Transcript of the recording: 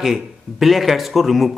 के black heads को remove.